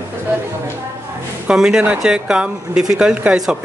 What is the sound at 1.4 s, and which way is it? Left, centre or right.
Speech, centre.